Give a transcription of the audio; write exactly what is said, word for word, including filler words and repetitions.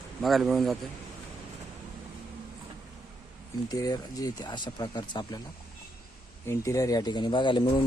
बघायला मिळून जाते. इंटिरियर जे ते अशा प्रकारचं आपल्याला इंटिरियर या ठिकाणी बघायला मिळून.